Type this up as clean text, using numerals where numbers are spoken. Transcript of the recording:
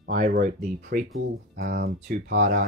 I wrote the prequel two-parter.